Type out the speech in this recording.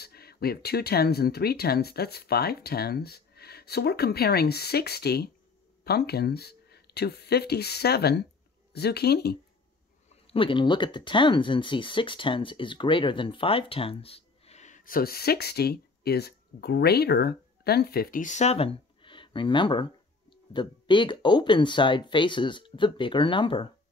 We have 2 tens and 3 tens. That's 5 tens. So we're comparing 60 pumpkins to 57 zucchini. We can look at the tens and see 6 tens is greater than 5 tens. So 60 is greater than 57. Remember, the big open side faces the bigger number.